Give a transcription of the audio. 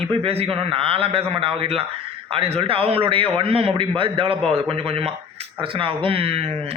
போய் பேசிக்கணும், நான்லாம் பேச மாட்டேன் அவகிட்டலாம் அப்படின்னு சொல்லிட்டு அவங்களுடைய வன்மம் அப்படிம்போது டெவலப் ஆகுது கொஞ்சம் கொஞ்சமாக அர்ச்சனாவுக்கும்.